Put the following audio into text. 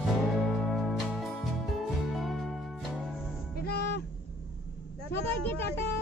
সবাইকে টাটা।